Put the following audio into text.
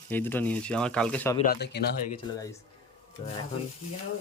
এই দুটো নিয়েছি। আমার কালকে সবই রাতে কেনা হয়ে গেছিলো গাইস। তো এখন।